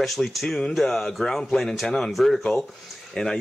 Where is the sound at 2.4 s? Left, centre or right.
Centre.